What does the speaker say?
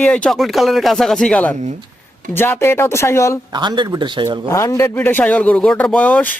এই চকলেট কালারের কাছাকাছি কালার, যাতে এটাও তো শাহিওয়াল। 100 বিটের শাহিওয়াল গরু। 100 বিটের শাহিওয়াল গরু। গরুটার বয়স?